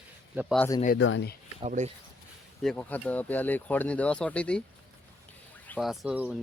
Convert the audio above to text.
એટલે પાછી નેદવાની. આપણે એક વખત પેલી ખોડની દવા છોટી હતી, પાછું.